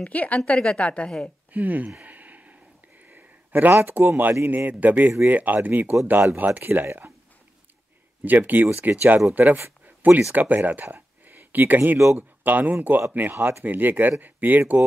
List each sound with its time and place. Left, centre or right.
0.0 s a woman's voice: left
1.5 s speech: right
2.0 s a sound: right
4.2 s a man's voice: right
8.2 s a man's voice: right
9.8 s a sound: right
10.3 s a man's voice: right